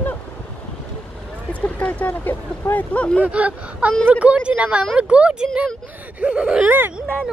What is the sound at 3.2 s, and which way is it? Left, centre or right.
Speech, right.